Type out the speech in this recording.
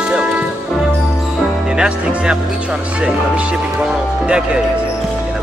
And that's the example we trying to set. You know, this shit been going on for decades. And a